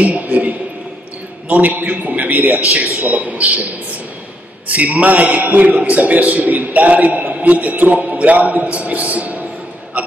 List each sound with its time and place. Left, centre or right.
0.0 s a sound: right
1.5 s a man's voice: right
4.6 s a man's voice: right
9.9 s hiccup: right